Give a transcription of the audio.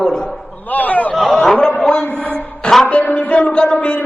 বলি। আমরা ওই খাটের নিচে লুকানো বীর।